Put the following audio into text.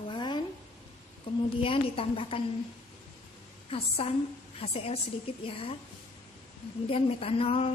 Kemudian ditambahkan asam HCl sedikit ya. Kemudian metanol.